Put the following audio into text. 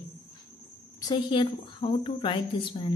So here how to write this one?